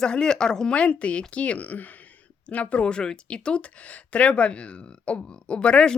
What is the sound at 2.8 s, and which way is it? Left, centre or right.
Speech, left.